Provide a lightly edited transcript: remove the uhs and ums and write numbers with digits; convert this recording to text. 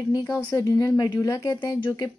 Kidney का, उसे renal medulla कहते हैं, जो कि।